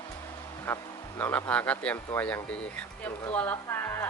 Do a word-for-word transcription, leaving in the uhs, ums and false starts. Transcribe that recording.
ครับ น้องนภาก็เตรียมตัวอย่างดีครับ เตรียมตัวแล้วค่ะ